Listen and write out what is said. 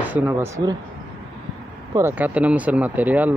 Es una basura. Por acá tenemos el material.